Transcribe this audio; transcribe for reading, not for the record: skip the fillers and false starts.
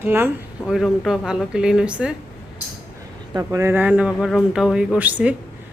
ওই রুমটাও ভালো ক্লিন হয়েছে। তারপরে রায়না বাবার রুমটাও ওই করছি।